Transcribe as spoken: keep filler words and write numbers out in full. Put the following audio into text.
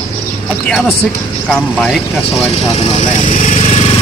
अत्यावश्यक काम बाहेकका सवारी साधनहरूलाई हामीले।